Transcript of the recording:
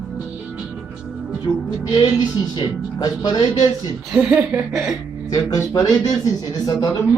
Çok mu değerlisin sen? Kaç para edersin? Sen kaç para edersin? Seni satalım mı?